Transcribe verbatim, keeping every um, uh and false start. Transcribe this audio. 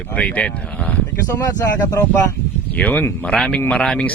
Braided. Ah. Thank you so much sa katropa. Yun, maraming maraming.